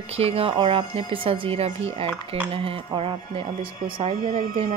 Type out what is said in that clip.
रखिएगा और आपने पिसा ज़ीरा भी ऐड करना है और आपने अब इसको साइड में रख देना।